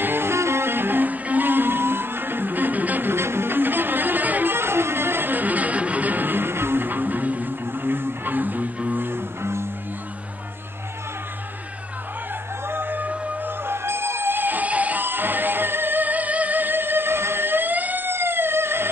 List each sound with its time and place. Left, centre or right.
0.0 s music: right
3.1 s music: right
4.6 s music: right
7.6 s music: right
12.6 s music: right
13.7 s music: right